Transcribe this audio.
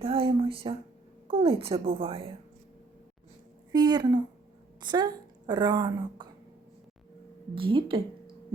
Даємося, коли це буває? Вірно, це ранок. Діти.